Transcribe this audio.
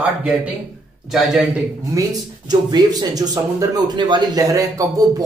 Getting gigantic means जो waves हैं, जो समुद्र में उठने वाली लहरें हैं, कब वो